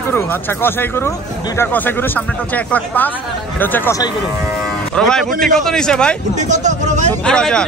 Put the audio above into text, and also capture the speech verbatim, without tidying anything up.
গরু। আচ্ছা কসাই গরু, দুইটা কসাই গরু, সামনেটা হচ্ছে এক লাখ পাঁচ, এটা হচ্ছে কসাই গরু। বড় ভাই ভুট্টি কত নিছে ভাই? ভুট্টি কত বড় ভাই? সত্তর হাজার।